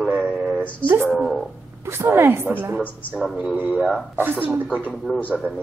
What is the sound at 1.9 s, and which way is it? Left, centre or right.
Speech, right.